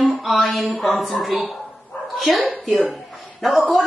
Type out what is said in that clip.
Ion concentration theory. Now, according